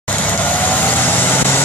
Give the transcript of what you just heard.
(no speech)